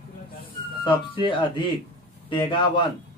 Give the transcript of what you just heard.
सबसे अधिक तेगावन।